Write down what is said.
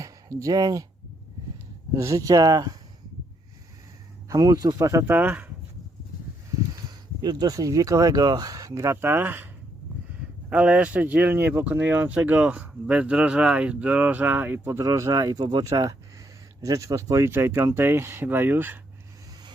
Dzień życia hamulców Passata, już dosyć wiekowego grata, ale jeszcze dzielnie pokonującego bezdroża i zdroża i podroża i pobocza Rzeczpospolitej Piątej chyba już.